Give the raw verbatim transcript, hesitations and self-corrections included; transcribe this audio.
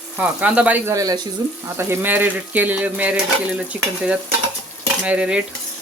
हा कांदा बारीक झालेला आहे शिजून. आता हे मॅरिनेट केलेलं मॅरिनेट केलेलं चिकन त्याच्यात मॅरिनेट.